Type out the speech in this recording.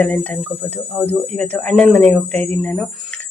ಅಂತ ಅನ್ಕೋಬೋದು. ಹೌದು, ಇವತ್ತು ಅಣ್ಣನ ಮನೆಗೆ ಹೋಗ್ತಾ ಇದ್ದೀನಿ ನಾನು.